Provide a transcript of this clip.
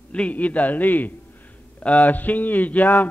利益的利，新一家。